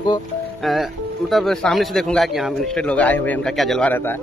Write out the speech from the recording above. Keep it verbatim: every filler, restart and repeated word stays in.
को आ, मतलब सामने से देखूंगा कि यहाँ मिनिस्टर लोग आए हुए हैं, उनका क्या जलवा रहता है।